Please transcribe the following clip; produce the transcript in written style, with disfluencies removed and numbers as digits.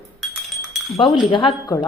ಬೌಲಿಗೆ ಹಾಕೊಳ್ಳ.